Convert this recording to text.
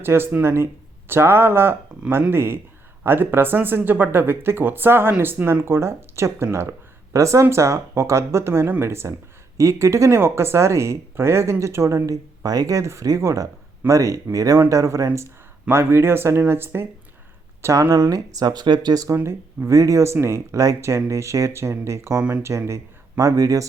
చేస్తుందని, చాలా మంది అది ప్రశంసించబడ్డ వ్యక్తికి ఉత్సాహాన్ని ఇస్తుందని కూడా చెప్తున్నారు. ప్రశంస ఒక అద్భుతమైన మెడిసిన్. ఈ కిటుకుని ఒక్కసారి ప్రయోగించి చూడండి, పైగా ఇది ఫ్రీ కూడా. మరి మీరేమంటారు ఫ్రెండ్స్? మా వీడియోస్ అన్నీ నచ్చితే ఛానల్ని సబ్స్క్రైబ్ చేసుకోండి, వీడియోస్ని లైక్ చేయండి, షేర్ చేయండి, కామెంట్ చేయండి. మా వీడియోస్.